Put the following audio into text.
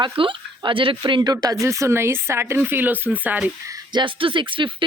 నాకు ajrakh print, tassels ఉన్నాయి. Satin feel వస్తుంది శారీ. జస్ట్ 650.